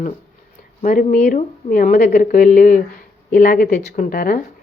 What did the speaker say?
మరి మీరు మీ అమ్మ దగ్గరికి వెళ్ళి ఇలాగే తెచ్చుకుంటారా?